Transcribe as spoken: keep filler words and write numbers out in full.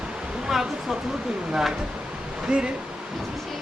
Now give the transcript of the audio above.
Bunlar da satılık ürünlerdir. Derin. Hiçbir şey.